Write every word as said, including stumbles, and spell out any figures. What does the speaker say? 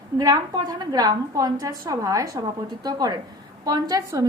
গ্রাম প্রধান গ্রাম পঞ্চায়েত সভায় সভাপতিত্ব করেন। পঞ্চায়েত সমিতি।